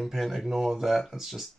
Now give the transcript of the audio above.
Pen, ignore that, it's just